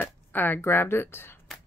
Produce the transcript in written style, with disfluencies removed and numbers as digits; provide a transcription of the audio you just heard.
I grabbed it.